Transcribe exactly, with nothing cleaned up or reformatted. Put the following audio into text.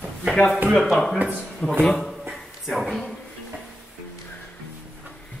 We have three apartments for Okay. the cell.